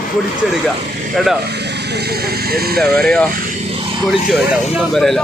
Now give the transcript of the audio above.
പൊളിച്ചെടുക്കുക കേട്ടോ. എന്താ പറയുക, പൊളിച്ചു കേട്ടോ, ഒന്നും പറയില്ല.